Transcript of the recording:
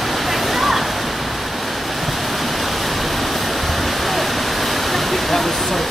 That was so